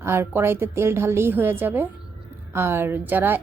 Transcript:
আর কড়াইতে তেল ঢাললেই হয়ে যাবে। আর যারা